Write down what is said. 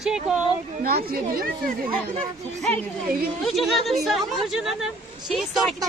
Ne yapıyor biliyor musunuz Emine Hanım? Çok sinirli. Evin Nurcan Hanım şeyi sakin.